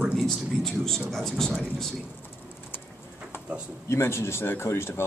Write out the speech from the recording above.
It needs to be too, so that's exciting to see. Dustin. You mentioned just Cody's development.